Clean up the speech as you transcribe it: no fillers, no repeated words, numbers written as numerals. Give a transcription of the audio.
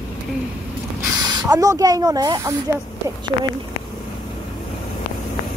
I'm not getting on it, I'm just picturing.